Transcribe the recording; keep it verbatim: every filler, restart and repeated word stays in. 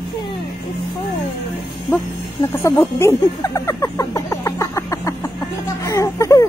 It's cold. Bah, nakasabot din.